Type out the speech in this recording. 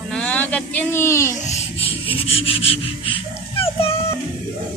Nangagat yan eh.